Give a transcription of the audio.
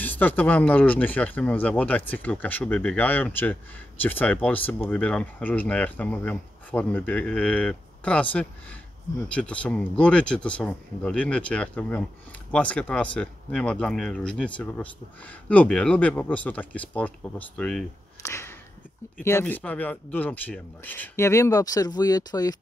Startowałem na różnych, jak to mówią, zawodach, cyklu Kaszuby biegają, czy w całej Polsce, bo wybieram różne, jak to mówią, formy trasy. Czy to są góry, czy to są doliny, czy jak to mówią, płaskie trasy. Nie ma dla mnie różnicy, po prostu lubię po prostu taki sport po prostu i to mi sprawia dużą przyjemność. Ja wiem, bo obserwuję twoje